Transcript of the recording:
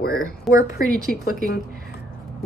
We're pretty cheap looking.